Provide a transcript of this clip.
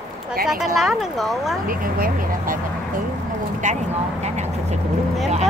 Mà sao cái lá nó ngộ quá. Biết cái quéo gì đó, tại mình cứ nó quên trái này ngon, trái này ăn sực sực. Em.